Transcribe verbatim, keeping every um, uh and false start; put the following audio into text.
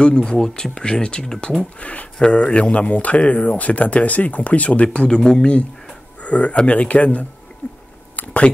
Deux nouveaux types génétiques de poux, euh, et on a montré, on s'est intéressé, y compris sur des poux de momies euh, américaines.